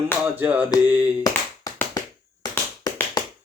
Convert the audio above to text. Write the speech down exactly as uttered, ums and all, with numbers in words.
মাজারে।